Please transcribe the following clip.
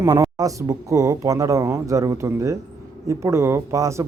మనం pass book పొందడం జరుగుతుంది. ఇప్పుడు పాస్.